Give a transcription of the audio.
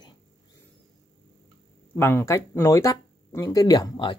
Bằng cách nối tắt những cái điểm ở.